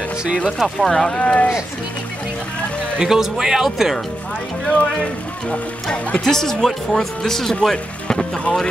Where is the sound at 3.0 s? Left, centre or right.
Centre.